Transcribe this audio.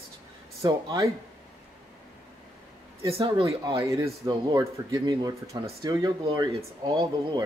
So it's not really I, it is the Lord. Forgive me, Lord, for trying to steal your glory. It's all the Lord.